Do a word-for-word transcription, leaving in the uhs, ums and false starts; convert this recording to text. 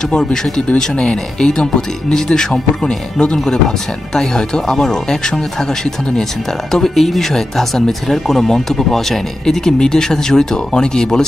পাওয়ার বিষয়টি বিবেচনায় এনে এই দম্পতি নিজেদের সম্পর্ক নিয়ে নতুন করে ভাবছেন, তাই হয়তো আবারও একসঙ্গে থাকার সিদ্ধান্ত নিয়েছেন তারা। তবে এই বিষয়ে তাহসান মিথিলার কোনো মন্তব্য পাওয়া যায়নি। এদিকে মিডিয়ার সাথে জড়িত অনেকেই বলেছেন।